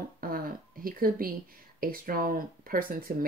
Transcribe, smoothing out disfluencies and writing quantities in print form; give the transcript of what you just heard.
He could be a strong person to